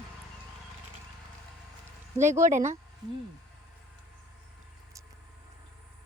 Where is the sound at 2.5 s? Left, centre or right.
Centre.